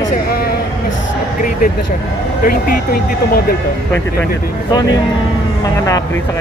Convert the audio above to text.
Sir, mas upgraded na siya. 2022 model to. 2020. So ano yung mga na-upgrade sa